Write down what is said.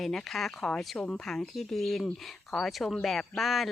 นะคะ ขอชมผังที่ดิน ขอชมแบบบ้าน